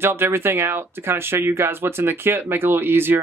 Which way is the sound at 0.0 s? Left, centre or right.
Right.